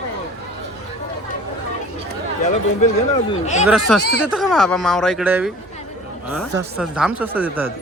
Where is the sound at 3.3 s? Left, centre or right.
Left.